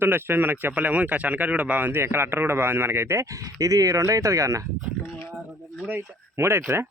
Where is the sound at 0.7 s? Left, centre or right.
Right.